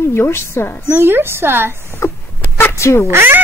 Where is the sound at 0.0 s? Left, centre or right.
Left.